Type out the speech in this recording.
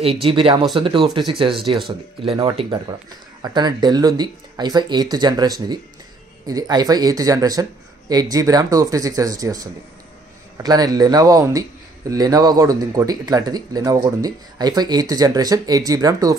8 GB RAM వస్తుంది, 256 SSD వస్తుంది Lenovo think pad కూడా. అట్లనే డెల్ ఉంది, i5 8th generation ఇది. ఇది i5 8th generation, 8 GB RAM, 256 SSD వస్తుంది. అట్లానే లెనోవా ఉంది, లెనోవా కూడా ఉంది ఇంకోటి ఇట్లాంటిది లెనోవా కూడా ఉంది. i5 8th generation, 8 GB RAM, two.